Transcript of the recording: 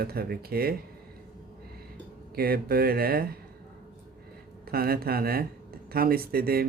Tabii ki. Böyle tane tane tam istediğim.